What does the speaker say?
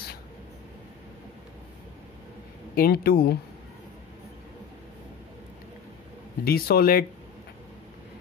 Into desolate.